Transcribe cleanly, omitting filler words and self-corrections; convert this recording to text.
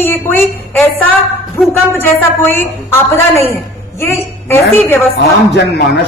ये कोई ऐसा भूकंप जैसा कोई आपदा नहीं है, ये ऐसी व्यवस्था। आम जनमानस।